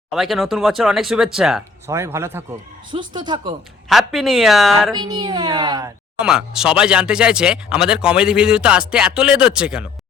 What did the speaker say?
সবাইকে নতুন বছর অনেক শুভেচ্ছা। সবাই ভালো থাকো, সুস্থ থাকো। Happy new year. Happy new year. মামা, সবাই জানতে চাইছে আমাদের কমেডি ভিডিওতে আসতে এত লেট হচ্ছে কেন?